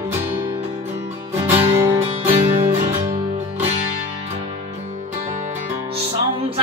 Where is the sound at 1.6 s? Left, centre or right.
Centre.